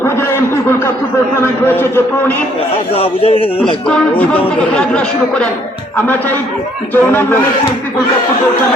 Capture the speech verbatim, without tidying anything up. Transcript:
উপজেলা MP gold cup football tournament রয়েছে, যেহেতু উনি স্কুল জীবন থেকে খেলাধুলা শুরু করেন, আমরা চাই যে ওনার নামে MP gold cup football tournament.